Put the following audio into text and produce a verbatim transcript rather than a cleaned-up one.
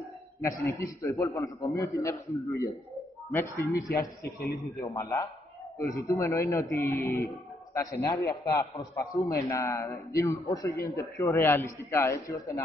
να συνεχίσει το υπόλοιπο νοσοκομείο την εύρυθμη λειτουργία του. Μέχρι στιγμής η άσκηση εξελίσσεται ομαλά. Το ζητούμενο είναι ότι τα σενάρια αυτά προσπαθούμε να γίνουν όσο γίνεται πιο ρεαλιστικά, έτσι ώστε να